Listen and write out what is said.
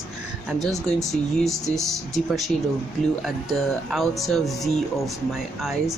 I'm just going to use this deeper shade of blue at the outer V of my eyes.